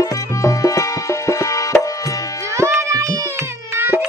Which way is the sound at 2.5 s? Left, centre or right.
Right.